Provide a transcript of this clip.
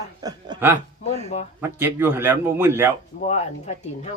ฮะ มึนบ่ มันเจ็บอยู่หั่นแหล้วมันบ่มึนแล้ว บ่อันพระตีนเฮา